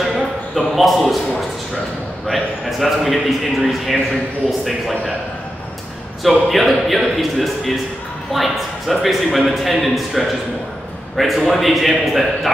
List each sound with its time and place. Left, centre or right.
0.6 s a man's voice: centre
2.2 s a man's voice: centre
6.2 s a man's voice: centre